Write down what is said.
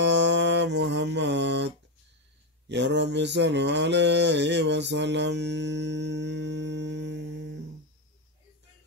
Muhammad. Ya Rabbi salli alaihi wa sallam.